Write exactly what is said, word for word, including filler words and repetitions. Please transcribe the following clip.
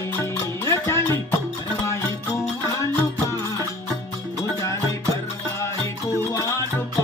એ ચાલી ભરવાએ કુવાનું પાણી. ઓ ચાલી ભરવાએ કુવાનું.